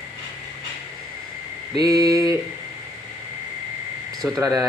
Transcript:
Di sutradara.